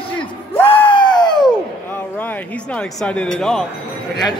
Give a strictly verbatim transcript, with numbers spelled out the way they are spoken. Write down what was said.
Woo! All right, he's not excited at all.